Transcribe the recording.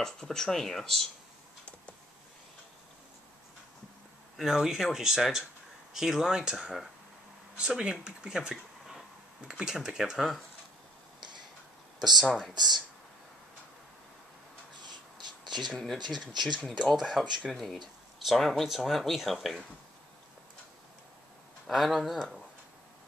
For betraying us. No, you hear what she said. He lied to her. So we can forgive her. Besides, she's gonna need all the help she's gonna need. So aren't we helping? I don't know.